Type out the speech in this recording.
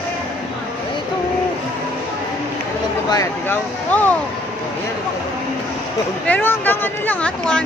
Ito. Ano magbabayad? Ikaw? Oo. Oh, yan. Pero hanggang ano lang ha, 200.